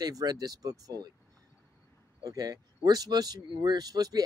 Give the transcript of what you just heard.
They've read this book fully. Okay? We're supposed to be